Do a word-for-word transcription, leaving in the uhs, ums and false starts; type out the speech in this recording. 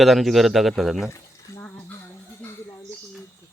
आणूची गरज लागत नसत ना? नाही, अंजी बिंजी लावली की.